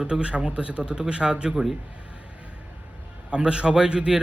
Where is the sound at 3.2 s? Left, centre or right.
Right.